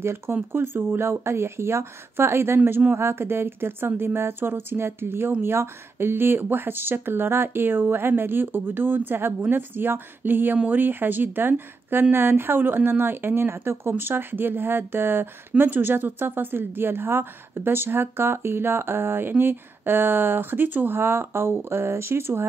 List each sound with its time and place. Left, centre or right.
0.0 s speech: right